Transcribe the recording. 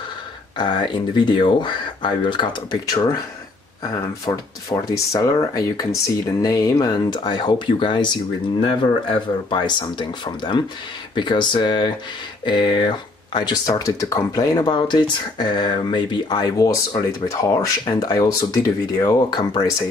In the video I will cut a picture for this seller, and you can see the name, and I hope you guys, you will never ever buy something from them, because I just started to complain about it. Maybe I was a little bit harsh, and I also did a video, a comparison.